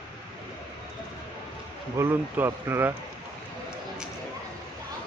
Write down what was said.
বলুন তো আপনারা।